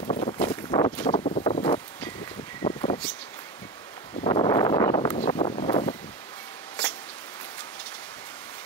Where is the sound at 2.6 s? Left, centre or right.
Centre.